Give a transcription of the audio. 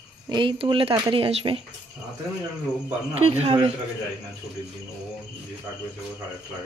এই তো বললে তাড়াতাড়ি আসবে। তাড়াতাড়ি রোববার না, আমি 8:30 আগে যাই না ছুটির দিন, ও যে থাকবে সে 8:30 আগে।